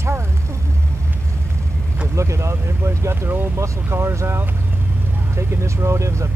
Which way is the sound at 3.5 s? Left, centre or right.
Right.